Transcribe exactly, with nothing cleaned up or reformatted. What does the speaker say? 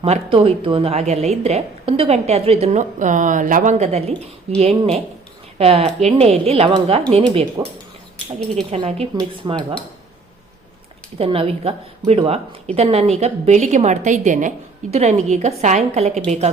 ಮರ್ತೋಯ್ತು ಒಂದು ಹಾಗೆಲ್ಲ ಇದ್ದರೆ ಒಂದು ಗಂಟೆ ಆದರೂ ಇದನ್ನು ಲವಂಗದಲ್ಲಿ ಎಣ್ಣೆ ಎಣ್ಣೆಯಲ್ಲಿ ಲವಂಗ ನೆನಿಬೇಕು. ಹಾಗೆ ಹೀಗೆ ಚೆನ್ನಾಗಿ ಮಿಕ್ಸ್ ಮಾಡುವ. ಇದನ್ನು ನಾವೀಗ ಬಿಡುವ. ಇದನ್ನು ನಾನೀಗ ಬೆಳಿಗ್ಗೆ ಮಾಡ್ತಾ ಇದ್ದೇನೆ. ಇದು ನನಗೀಗ ಸಾಯಂಕಾಲಕ್ಕೆ ಬೇಕಾಗ.